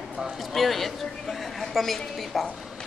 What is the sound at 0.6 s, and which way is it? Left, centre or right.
A woman's voice, centre.